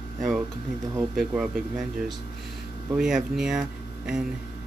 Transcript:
That will complete the whole Big World Big Adventures. But we have Nia and